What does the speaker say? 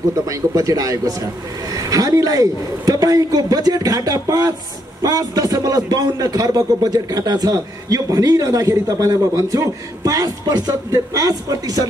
तपाईँको बजेट आएको छ। हामीलाई तपाईँको बजेट घाटा 5.52 खर्बको बजेट घाटा छ। यो भनिरहँदाखेरि तपाईँलाई म भन्छु 5%।